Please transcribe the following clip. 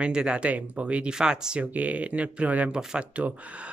Da tempo. Vedi Fazio che nel primo tempo ha fatto